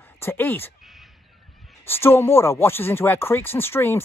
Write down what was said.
to eat. Stormwater washes into our creeks and streams.